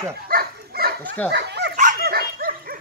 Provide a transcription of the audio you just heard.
Başka.